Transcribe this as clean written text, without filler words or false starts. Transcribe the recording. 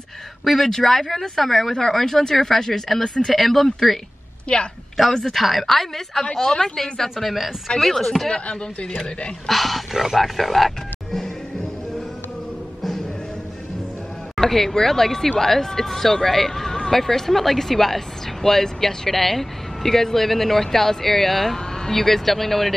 We would drive here in the summer with our Orange Valencia Refreshers and listen to Emblem 3. Yeah. That was the time. I miss, of all my things, that's what I miss. Can we listen to it? Emblem 3 the other day. Oh, throwback, throwback. Okay, we're at Legacy West. It's so bright. My first time at Legacy West was yesterday. If you guys live in the North Dallas area, you guys definitely know what it